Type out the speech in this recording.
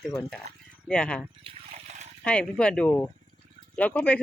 ทุกคนค่ะ เนี่ยค่ะ ให้เพื่อนๆดู เราก็ไม่